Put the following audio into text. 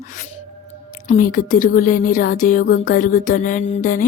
మీకు తిరుగులేని రాజయోగం కలుగుతుందని.